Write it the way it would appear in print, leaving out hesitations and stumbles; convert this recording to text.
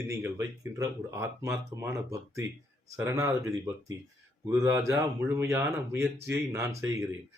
நீங்கள் வைக்கின்ற ஒரு ஆத்மார்த்தமான பக்தி, சரணாகதி பக்தி. குருராஜா, முழுமையான முயற்சியை நான் செய்கிறேன்.